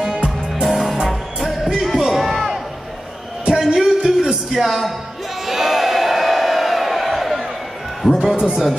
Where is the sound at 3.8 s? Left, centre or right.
Centre.